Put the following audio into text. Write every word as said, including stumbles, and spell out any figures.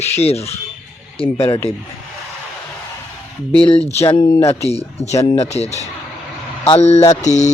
শির ইম্পারেটিভ। বিল জান্নাতি, জান্নাতের। আল্লাতি।